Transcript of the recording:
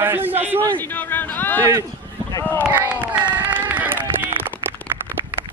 Swing, swing.